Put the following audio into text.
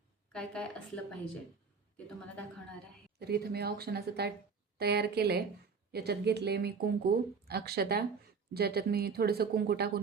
काय काय असलं पाहिजे ते तुम्हाला दाखवणार आहे. तर इथं मी औक्षणाचं ताट तयार केलं आहे. याच्यात घेतलं आहे मी कुंकू, अक्षता, ज्याच्यात मी थोडंसं कुंकू टाकून.